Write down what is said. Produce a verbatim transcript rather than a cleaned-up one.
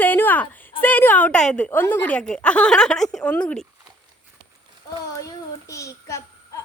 സെനുവാ, സെനു ഔട്ടായത്. ഒന്നും കൂടിയാക്ക്. ആണാണ്, ഒന്നും കൂടി. O U T cup.